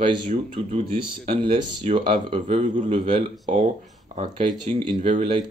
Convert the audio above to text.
Advise you to do this unless you have a very good level or are kiting in very light.